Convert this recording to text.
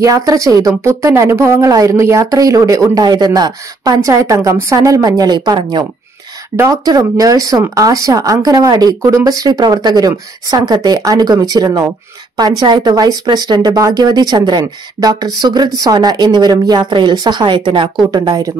യാത്ര ചെയ്തും പുത്തൻ അനുഭവങ്ങളായിരുന്നു യാത്രയിലൂടെ ഉണ്ടായതെന്ന് പഞ്ചായത്ത് അംഗം സനൽ മഞ്ഞളി പറഞ്ഞു. ഡോക്ടറും നഴ്സും ആശ, അങ്കനവാടി, കുടുംബശ്രീ പ്രവർത്തകരും സംഘത്തെ അനുഗമിച്ചിരുന്നു. Panchayat vice president Bhagyavathi Chandran, doctor Suhruth Sona എന്നിവരും യാത്രയിൽ സഹായത്തിന് കൂട്ടുണ്ടായിരുന്നു.